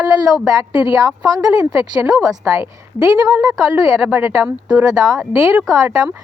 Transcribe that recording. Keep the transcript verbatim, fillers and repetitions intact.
కళ్ళల్లో bacteria, fungal ఇన్ఫెక్షన్లు వస్తాయి. దీనివల్ల కళ్ళు ఎర్రబడటం, దురద, నీరు కారటం.